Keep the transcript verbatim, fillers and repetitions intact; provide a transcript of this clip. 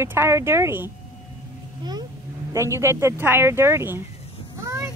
Your tire dirty. Hmm? Then you get the tire dirty.